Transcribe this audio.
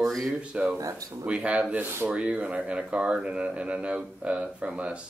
You. So Absolutely. We have this for you and a card and a note from us.